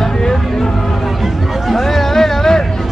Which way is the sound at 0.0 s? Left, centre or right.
Centre.